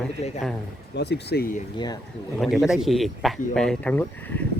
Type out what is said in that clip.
เล็กๆอ่ะ อ่า 114อย่างเงี้ยโอ้โห เดี๋ยวก็ได้ขี่อีกไป ขี่ ไปทางนู้น